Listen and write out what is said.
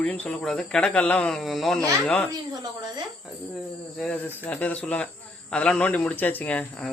குழின்னு சொல்லக்கூடாது, கிடக்கெல்லாம் நோண்டணும் கொஞ்சம். சொல்லக்கூடாது. அது அப்படியே சொல்லுவாங்க. அதெல்லாம் நோண்டி முடிச்சாச்சுங்க.